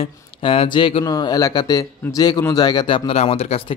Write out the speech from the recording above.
যে কোনো এলাকাতে, যে কোনো জায়গাতে আপনারা আমাদের কাছ থেকে।